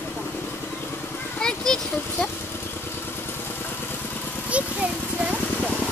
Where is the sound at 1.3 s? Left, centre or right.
Centre.